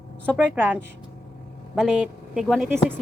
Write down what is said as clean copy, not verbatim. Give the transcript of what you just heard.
Super Crunch. Bali, tig 186.